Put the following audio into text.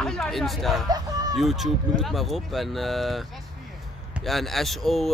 Insta, YouTube, noem het maar op. En ja, en SO.